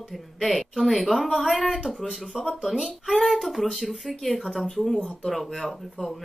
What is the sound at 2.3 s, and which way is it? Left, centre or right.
Speech, right.